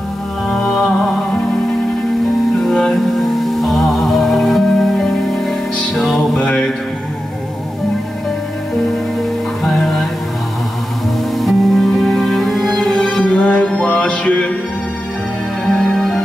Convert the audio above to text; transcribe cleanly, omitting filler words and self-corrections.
来吧，小白兔，快来吧，来滑雪。